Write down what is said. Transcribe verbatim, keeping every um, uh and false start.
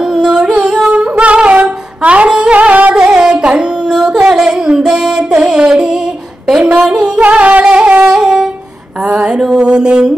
ഒന്നൊഴിയുമ്പോൾ അറിയാതെ കണ്ണുകളെന്തേ തേടി പെൺമണികളെ ആരോ.